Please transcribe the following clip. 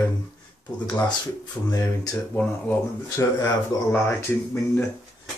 And put the glass from there into one allotment. So I've got a light in window.